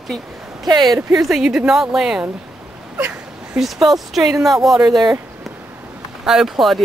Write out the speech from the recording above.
Feet. Okay, it appears that you did not land. You just fell straight in that water there. I applaud you.